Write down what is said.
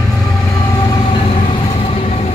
(no speech)